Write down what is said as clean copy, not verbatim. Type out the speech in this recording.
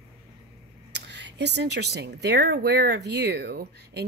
It's interesting. They're aware of you, and